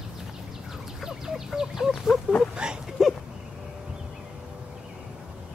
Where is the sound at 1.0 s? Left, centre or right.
Centre.